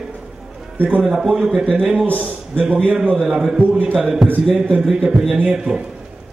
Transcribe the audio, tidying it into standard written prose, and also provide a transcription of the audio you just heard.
Que con el apoyo que tenemos del gobierno de la República, del presidente Enrique Peña Nieto,